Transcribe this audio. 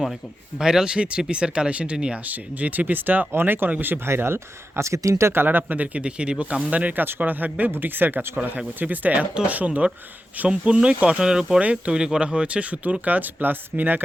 আলাইকুম। ভাইরাল সেই থ্রি পিসের কালেকশনটি নিয়ে আসছে, যে থ্রি পিসটা অনেক অনেক বেশি ভাইরাল। আজকে তিনটা কালার আপনাদেরকে দেখিয়ে দিব। কামদানের কাজ করা থাকবে, বুটিক্সের কাজ করা থাকবে। থ্রি পিসটা এত সুন্দর, সম্পূর্ণই কটনের উপরে তৈরি করা হয়েছে, সুতুর কাজ প্লাস মিনা।